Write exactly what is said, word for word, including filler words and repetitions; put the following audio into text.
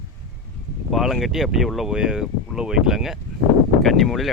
பாலம் கட்டி அப்படியே உள்ளே போய் உள்ளே போய்க்கலாங்க. கன்னிமூலையில்.